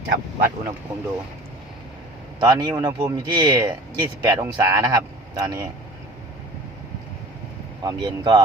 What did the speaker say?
จับวัดอุณหภูมิดู ตอนนี้อุณหภูมิอยู่ที่ 28 องศานะครับ ตอนนี้ ความเย็นก็